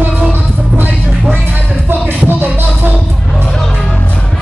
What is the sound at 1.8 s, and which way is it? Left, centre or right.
Music, right.